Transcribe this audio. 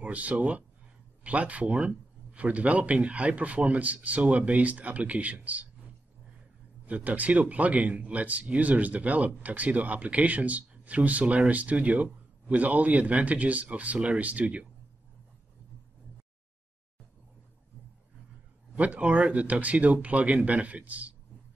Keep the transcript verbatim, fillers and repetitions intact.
Or S O A, platform for developing high-performance S O A-based applications. The Tuxedo plugin lets users develop Tuxedo applications through Solaris Studio with all the advantages of Solaris Studio. What are the Tuxedo plugin benefits?